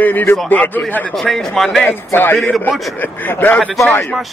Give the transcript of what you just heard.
Benny the Butcher. I really had to change my name to Benny the Butcher. That's I had to change my